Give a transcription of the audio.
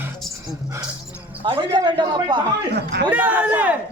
அடிக்க வேண்டாம் அப்பா. முடியாது.